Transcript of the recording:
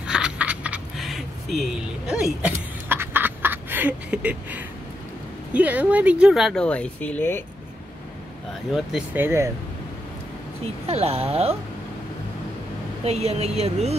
Si Hailey. Ay! Why did you run away, Silly? You want to stay there? Say hello. Raya, Raya.